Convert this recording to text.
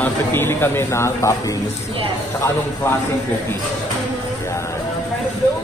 Pipili kami ng toppings. Yes. Saka anong klaseng cookies. Yan.